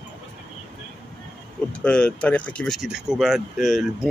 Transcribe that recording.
الطريقة كيفاش كيضحكوا بها.